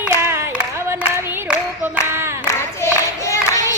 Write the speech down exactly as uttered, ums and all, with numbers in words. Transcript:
અવનવી રૂપમાં. નાચે.